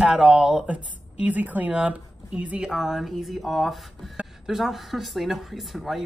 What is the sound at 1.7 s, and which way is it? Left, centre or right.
Speech, right.